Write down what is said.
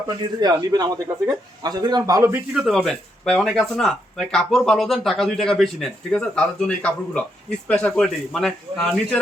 আপনারা নিবেন আমাদের কাছ থেকে, আশা করি, কারণ ভালো বিক্রি করতে পারবেন। ভাই অনেক আছে না ভাই, কাপড় ভালো দেন, টাকা 2 টাকা বেশি নেন, ঠিক আছে? তাদের জন্য এই কাপড়গুলো স্পেশাল কোয়ালিটি, মানে নিচের।